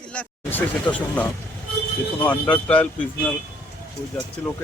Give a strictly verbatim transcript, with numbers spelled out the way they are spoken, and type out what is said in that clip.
এসে যেটা শুনলাম যে কোনো under trial prisoner ও যাচ্ছিল ওকে।